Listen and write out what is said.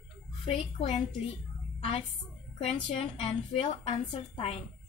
Frequently ask questions and feel uncertain.